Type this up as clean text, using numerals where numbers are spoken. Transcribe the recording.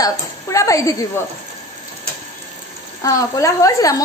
পূৰা বাঢ়ি থাকিব। অঁ, ক'লা হৈছিলা।